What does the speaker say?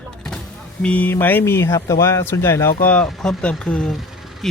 มีไหมมีครับ แต่ว่าส่วนใหญ่แล้วก็เพิ่มเติมคือ